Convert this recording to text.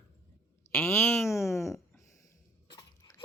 엥.